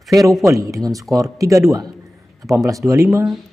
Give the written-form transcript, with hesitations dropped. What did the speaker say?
Vero Volley dengan skor 3-2, 18-25,